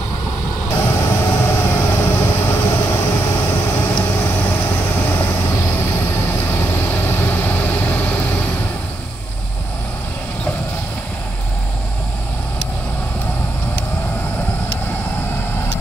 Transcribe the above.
(no speech)